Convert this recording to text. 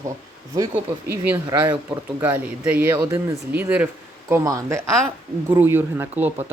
Викупив, і він грає у Португалії, де є один із лідерів команди. А гру Юргена Клопа.